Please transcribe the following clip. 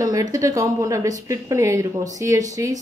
நம்ம எடுத்துகிட்ட காம்பவுண்ட் அப்படியே ஸ்ப்ளிட் பண்ணி எழுதியிருக்கோம். CH3.